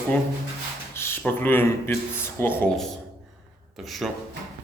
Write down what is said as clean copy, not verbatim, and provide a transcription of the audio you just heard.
Шпаклюємо під склохолст. Так що.